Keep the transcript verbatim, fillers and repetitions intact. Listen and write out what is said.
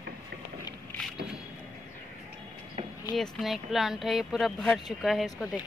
ये snake plant है, ये पूरा भर चुका है, इसको देख।